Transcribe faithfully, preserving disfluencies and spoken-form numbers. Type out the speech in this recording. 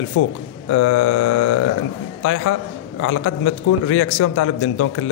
الفوق آه طايحة على قد ما تكون réaction تاع البدن، donc.